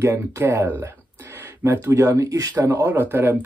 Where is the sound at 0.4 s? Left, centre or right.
Right.